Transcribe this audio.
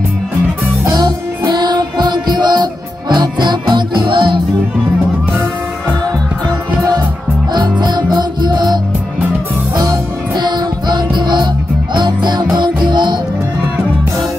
Uptown funk you up, uptown funk you up. Funk you up, uptown funk you up. Uptown funk you up, uptown funk you up.